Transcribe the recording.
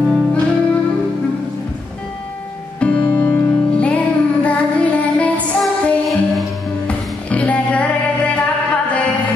Lendan üle metsatee, üle kõrgete latvade.